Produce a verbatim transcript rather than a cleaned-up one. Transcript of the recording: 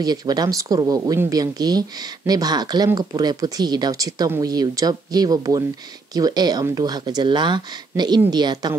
Ya ki badam skur wo uin biang ki ne bha khlem ka pure puthi daw chitom u yi job ye wo bon ki wa e am du ha ka jala na India tang.